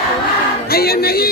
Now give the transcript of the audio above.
Ayo, naik.